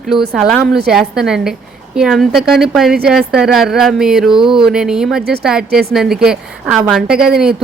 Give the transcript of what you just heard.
సలాంలు చేస్తానండి. ఎంతకని పని చేస్తారర్రా మీరు. నేను ఈ మధ్య స్టార్ట్ చేసినందుకే ఆ వంటగదిని.